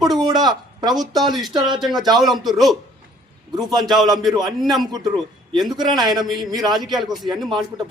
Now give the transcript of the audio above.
ఇప్పుడు కూడా ప్రభుత్వాలు ఇష్టరాజ్యంగా జాబులు అమ్ముతుర్రు, గ్రూప్ 1 జాబులు అమ్మిర్రు, అన్ని అమ్ముకుంటారు. ఎందుకురా నాయన మీ రాజకీయాలకు వస్తుంది అన్ని మానుకుంటా.